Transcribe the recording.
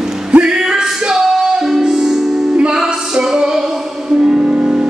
He restores my soul.